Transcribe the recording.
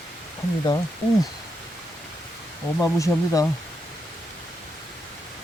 합니다. 우, 어마무시합니다.